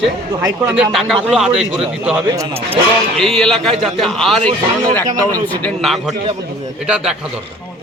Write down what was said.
এদের টাকাগুলো আদায় করে দিতে হবে এবং এই এলাকায় যাতে আর এই ধরনের একটাও ইনসিডেন্ট না ঘটে এটা দেখা দরকার।